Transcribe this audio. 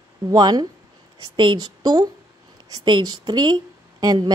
1, stage 2, stage 3, and